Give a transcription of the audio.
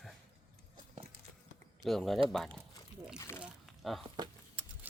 เริ่มแล้วได้บาด เริ่มตัว อ้าว